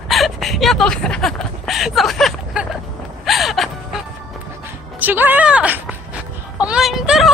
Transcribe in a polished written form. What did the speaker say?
야, 너 죽어야! 엄마 힘들어!